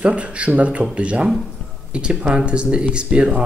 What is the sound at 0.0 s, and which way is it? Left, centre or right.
Speech, right.